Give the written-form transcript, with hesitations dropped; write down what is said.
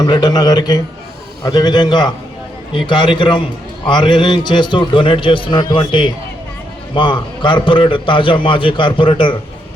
రెడ్డన్న గారికి, అదేవిధంగా ఈ కార్యక్రమం ఆర్గనైజ్ చేస్తూ డొనేట్ చేస్తున్నటువంటి మా కార్పొరేటర్, తాజా మాజీ కార్పొరేటర్.